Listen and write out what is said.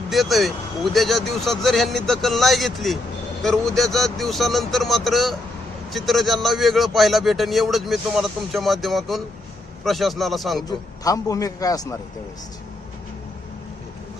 देतोय. उद्याच्या दिवसात जर ह्यांनी दखल नाही घेतली तर उद्याच्या दिवसानंतर मात्र चित्र त्यांना वेगळं पाहायला भेटेल, एवढंच मी तुम्हाला तुमच्या माध्यमातून प्रशासनाला सांगतो. ठाम भूमिका काय असणार आहे त्यावेळेस?